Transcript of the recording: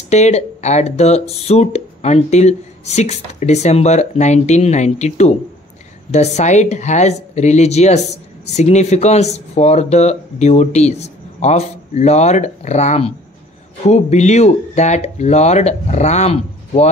Stayed at the site until 6th December 1992. The site has religious significance for the devotees of Lord Ram, who believe that Lord Ram.